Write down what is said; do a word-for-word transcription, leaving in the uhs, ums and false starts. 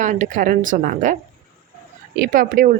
And Karan சொன்னாங்க. இப்போ அப்படியே.